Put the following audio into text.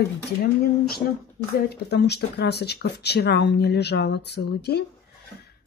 Разбавителя мне нужно взять, потому что красочка вчера у меня лежала целый день.